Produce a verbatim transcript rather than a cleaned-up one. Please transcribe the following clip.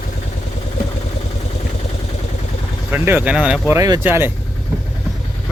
Front വെക്കാനാ, പുറകെ വെച്ചാലേ.